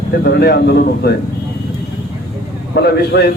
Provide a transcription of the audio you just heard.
हे धरणे आंदोलन होत आहे. मला विश्व